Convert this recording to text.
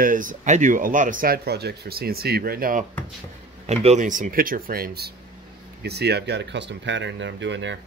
As I do a lot of side projects for CNC. Right now, I'm building some picture frames. You can see I've got a custom pattern that I'm doing there.